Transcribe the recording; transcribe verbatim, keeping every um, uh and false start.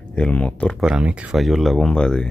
El motor. Para mí que falló la bomba de,